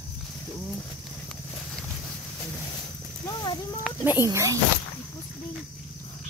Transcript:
Ito oh. Mama, di mo. Maingay. Ipos din.